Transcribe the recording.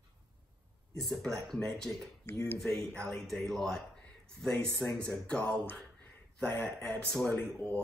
Is the Blackmagic UV LED light. These things are gold. They are absolutely awesome.